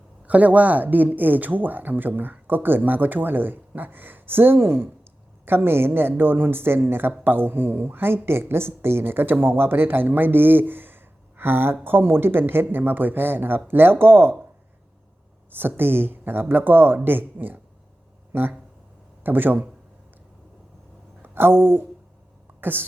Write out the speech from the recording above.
เขาเรียกว่า DNA ชั่วท่านผู้ชมนะก็เกิดมาก็ชั่วเลยนะซึ่ง เขมรเนี่ยโดนฮุนเซนนะครับเป่าหูให้เด็กและสตรีเนี่ยก็จะมองว่าประเทศไทยไม่ดี หาข้อมูลที่เป็นเท็จเนี่ยมาเผยแพร่นะครับ แล้วก็ สตรีนะครับ แล้วก็เด็กเนี่ย นะ ท่านผู้ชม เอา